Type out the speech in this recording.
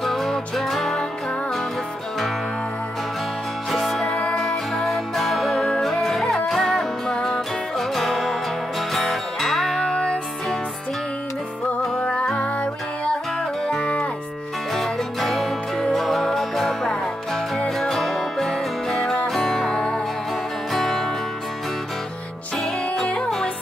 Drunk on the floor, just like my mother and her mom before. And I was 16 before I realized that a man could walk upright and open their eyes. Gee,